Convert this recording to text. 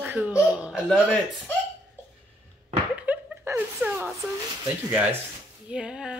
Cool. I love it. That's so awesome. Thank you guys. Yeah.